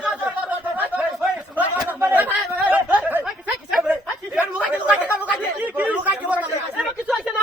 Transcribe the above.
কিছু।